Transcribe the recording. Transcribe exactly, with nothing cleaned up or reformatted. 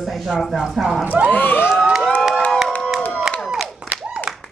Saint John's downtown. I'm